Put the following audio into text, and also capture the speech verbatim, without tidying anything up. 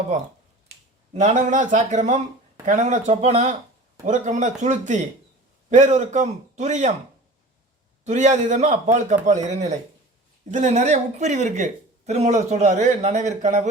பார்ப்போம். நனவுனா சாக்கிரமம், கனவுனா சொப்பனம், உறக்கம்னா சுளுத்தி, பேருறக்கம் துரியம், துரியாதீதம்னா அப்பாலுக்கு அப்பால் இருநிலை. இதில் நிறைய உட்பிரிவு இருக்குது. திருமூலர் சொல்கிறாரு, நனவிற் கனவு.